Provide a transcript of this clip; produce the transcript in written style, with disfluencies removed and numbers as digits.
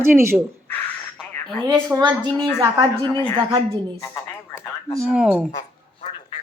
জিনিসও। অ্যানিমে শোনার জিনিস, আঁকার জিনিস, দেখার জিনিস। ও।